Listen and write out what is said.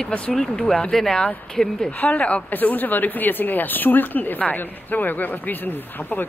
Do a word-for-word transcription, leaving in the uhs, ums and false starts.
Hvor sulten du er. Den er kæmpe. Hold da op. Altså uanset hvad, det er ikke fordi, jeg tænker, at jeg er sulten efter Nej. Den. Så må jeg gå hjem og spise en hamburger.